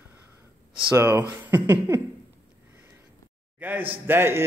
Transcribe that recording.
So, guys, that